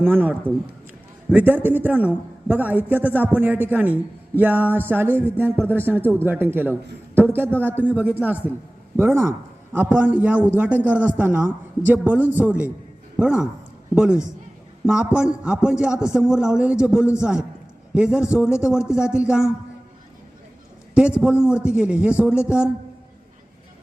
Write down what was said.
अभिमान वाटतो. विद्यार्थी मित्रांनो, बघा, इतक्यातच आपण या ठिकाणी या शालेय विज्ञान प्रदर्शनाचे उद्घाटन केलं. थोडक्यात बघा, तुम्ही बघितलं असतील, बरोबर ना? आपण या उद्घाटन करत असताना जे बलून सोडले, बरोबर ना, बलून्स, मग आपण जे आता समोर लावलेले जे बलून्स आहेत, हे जर सोडले तर वरती जातील का? तेच बलून वरती गेले, हे सोडले तर?